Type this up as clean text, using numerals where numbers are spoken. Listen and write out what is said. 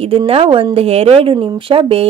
ಇದನ್ನ 1-2 ನಿಮಿಷ.